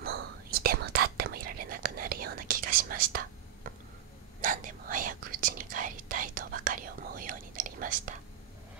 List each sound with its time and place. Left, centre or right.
0.0 s whispering: right